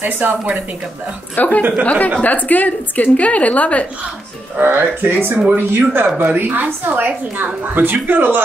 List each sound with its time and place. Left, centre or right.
0.0 s a woman's voice: right
1.3 s a woman's voice: left
4.6 s speech: right
5.1 s a woman's voice: right